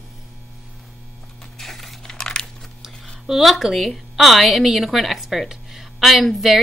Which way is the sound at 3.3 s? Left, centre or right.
Centre.